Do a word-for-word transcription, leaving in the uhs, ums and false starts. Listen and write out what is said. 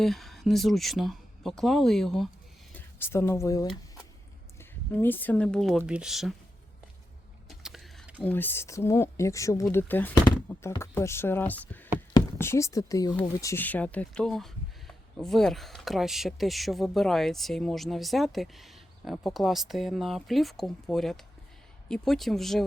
Незручно поклали його, встановили. Місця не було більше. Ось, тому, якщо будете отак перший раз чистити його, вичищати, то верх краще те, що вибирається і можна взяти, покласти на плівку поряд, і потім вже.